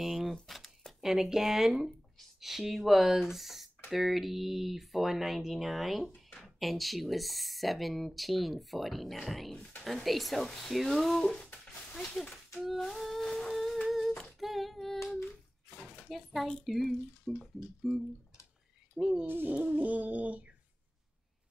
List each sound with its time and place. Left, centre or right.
0.0 s a sound: centre
1.0 s speech: centre
12.7 s humming: centre
15.2 s bathtub: left
16.6 s speech: centre
18.9 s speech: centre
19.2 s music: right
19.5 s a sound: right